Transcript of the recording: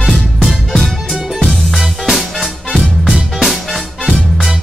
(no speech)